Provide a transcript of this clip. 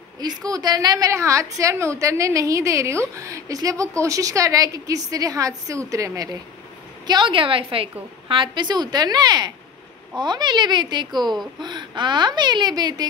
इसको उतरना है मेरे हाथ से और मैं उतरने नहीं दे रही हूँ, इसलिए वो कोशिश कर रहा है कि किस तरह हाथ से उतरे मेरे। क्या हो गया वाईफाई को? हाथ पे से उतरना है? ओ मेरे बेटे को, आ मेरे बेटे।